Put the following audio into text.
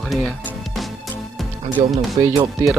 គ្នាយំទាំងពេលយប់ទៀត។